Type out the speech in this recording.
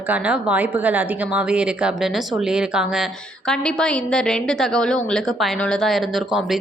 வாய்ப்புகள் அதிகமாகவே இருக்குது அப்படின்னு சொல்லியிருக்காங்க. கண்டிப்பாக இந்த ரெண்டு தகவலும் உங்களுக்கு பயனுள்ளதாக இருந்திருக்கும் அப்படின்னு.